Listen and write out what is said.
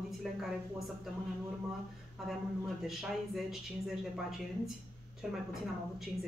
Condițiile în care cu o săptămână în urmă aveam un număr de 60-50 de pacienți, cel mai puțin am avut 50.